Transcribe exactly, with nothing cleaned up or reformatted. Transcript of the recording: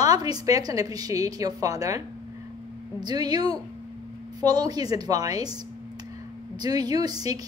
Love, respect, and appreciate your father? Do you follow his advice? Do you seek